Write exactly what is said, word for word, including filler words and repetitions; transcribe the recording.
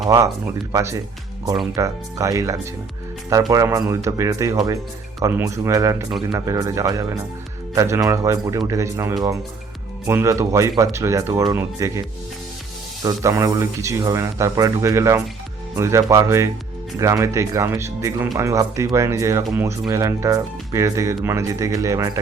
হাওয়া নদীর পাশে, গরমটা গায়েই লাগছে না। তারপরে আমরা নদীটা পেরোতেই হবে, কারণ মৌসুমি আইল্যান্ডটা নদী না পেরোলে যাওয়া যাবে না। তার জন্য আমরা সবাই বোটে উঠে গেছিলাম এবং বন্ধুরা তো ভয়ই পাচ্ছিলো যে এত বড় নদী দেখে। তো আমরা বললাম কিছুই হবে না। তারপরে ঢুকে গেলাম নদীটা পার হয়ে গ্রামেতে। গ্রামে দেখলাম, আমি ভাবতেই পারিনি যে এরকম মৌসুমি আইল্যান্ডটা পেরোতে গেলে, মানে যেতে গেলে এমন একটা।